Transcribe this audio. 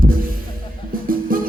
มึง